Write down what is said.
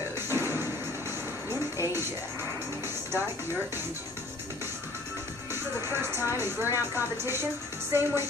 In Asia, start your engines. For the first time in burnout competition, same way.